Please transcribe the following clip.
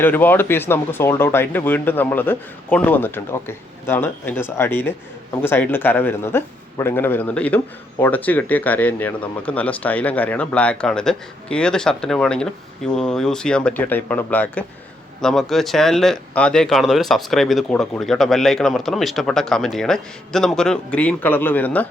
ഒരുപാട് പീസ് നമുക്ക് sold out ആയിട്ടുണ്ട്. വീണ്ടും നമ്മളത് കൊണ്ടുവന്നിട്ടുണ്ട്. ഓക്കെ, ഇതാണ് അതിന്റെ അടിയിൽ നമുക്ക് സൈഡിൽ കര വരുന്നത്. ഇവിടെ ഇങ്ങനെ വരുന്നുണ്ട്. ഇതും ഉടച്ച് കെട്ടിയ കര തന്നെയാണ്. നമുക്ക് നല്ല സ്റ്റൈലും കരയാണ്. ബ്ലാക്ക് ആണിത്. ഏത് ഷർട്ടിന് വേണമെങ്കിലും യൂസ് ചെയ്യാൻ പറ്റിയ ടൈപ്പാണ് ബ്ലാക്ക്. നമുക്ക് ചാനൽ ആദ്യമായി കാണുന്നവർ സബ്സ്ക്രൈബ് ചെയ്ത് കൂടെ കൂടി കേട്ടോ. ബെല്ലൈക്കൺ അമർത്തണം. ഇഷ്ടപ്പെട്ട കമൻറ്റ് ചെയ്യണേ. ഇത് നമുക്കൊരു ഗ്രീൻ കളറിൽ വരുന്ന